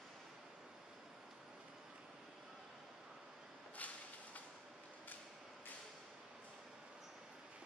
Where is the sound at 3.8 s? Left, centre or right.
Left.